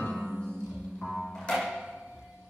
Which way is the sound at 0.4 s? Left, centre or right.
Centre.